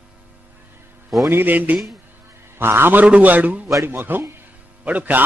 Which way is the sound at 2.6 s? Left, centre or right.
Right.